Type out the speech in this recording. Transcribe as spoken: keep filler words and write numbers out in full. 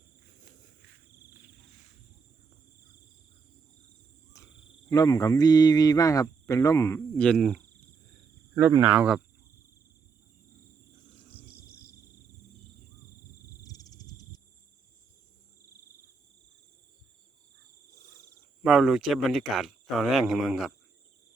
ลมกับวีวีมากครับ เป็นลมเย็น ลมหนาวครับ เบ้าลูกเจ็บบรรยากาศตอนแรกให้เมืองครับ